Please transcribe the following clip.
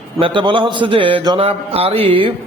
ম্যাথটা বলা হচ্ছে যে জনাব আরিফ।